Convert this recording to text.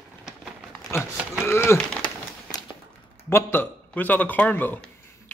What the? Where's all the caramel?